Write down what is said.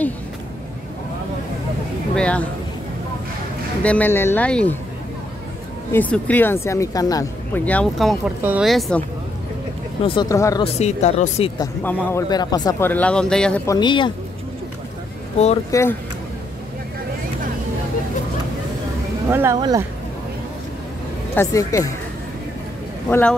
Vea, démenle like y suscríbanse a mi canal. Pues ya buscamos por todo eso. Nosotros a Rosita, Rosita. Vamos a volver a pasar por el lado donde ella se ponía. Porque... Hola, hola. Así que... Hola, hola.